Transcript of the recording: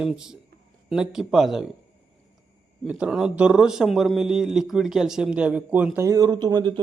नक्की पाजावे. मित्रांनो, दररोज 100 milli liquid calcium द्यावे. कोणत्याही ऋतूमध्ये.